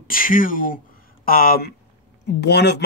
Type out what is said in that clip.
To one of